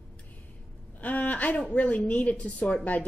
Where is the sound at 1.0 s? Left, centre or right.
Left.